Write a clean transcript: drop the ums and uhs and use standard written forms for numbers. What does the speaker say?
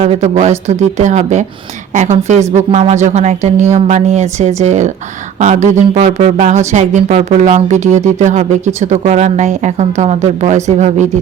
হবে, তো ভয়েস তো দিতে হবে। এখন ফেসবুক মামা যখন একটা নিয়ম বানিয়েছে যে 2 দিন পর পর বা হচ্ছে একদিন পর পর লং ভিডিও দিতে হবে, কিছু তো করার নাই। এখন তো আমাদের ভয়েস এভাবেই দিতে।